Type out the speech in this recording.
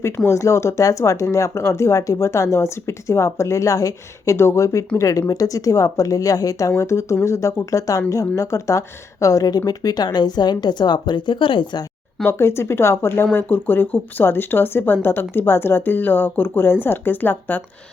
पीठ मोजलं होतं त्याच वाटीने आपण अर्धी वाटीभर तांदळाचे पीठ इथे वापरलेलं आहे. हे दोघंही पीठ मी रेडीमेडच इथे वापरलेले आहे, त्यामुळे तुम्हीसुद्धा कुठलं तामझाम न करता रेडीमेड पीठ आणायचं आहे आणि त्याचा वापर इथे करायचा आहे. मकईचे पीठ वापरल्यामुळे कुरकुरे खूप स्वादिष्ट असे बनतात, अगदी बाजारातील कुरकुऱ्यांसारखेच लागतात.